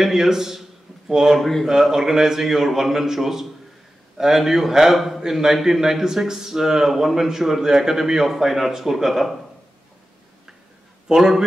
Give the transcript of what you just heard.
10 years for organizing your one-man shows. And you have in 1996 one-man show at the Academy of Fine Arts, Kolkata, followed.